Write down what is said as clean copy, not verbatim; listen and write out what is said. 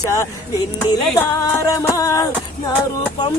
వెన్నెల దారమా నా రూపం.